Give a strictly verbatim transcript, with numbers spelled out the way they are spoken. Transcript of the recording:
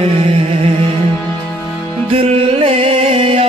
दिल ने।